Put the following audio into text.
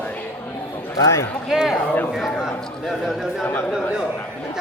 ไป โอเค เร็วเร็วเร็วเร็วเร็วเร็ว